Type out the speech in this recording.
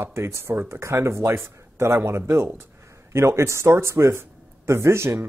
Updates for the kind of life that I want to build. You know, it starts with the vision.